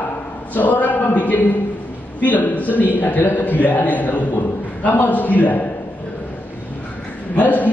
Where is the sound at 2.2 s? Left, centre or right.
Left.